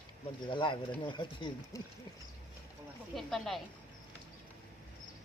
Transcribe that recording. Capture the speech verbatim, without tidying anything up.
มันจะละลายไปได้เนาะจีน บ่เผ็ดปานใด